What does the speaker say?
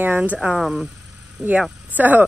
And yeah, so